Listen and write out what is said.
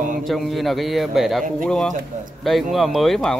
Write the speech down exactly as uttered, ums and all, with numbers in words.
Trông như là cái bể đá cũ đúng không? Đây cũng là mới khoảng.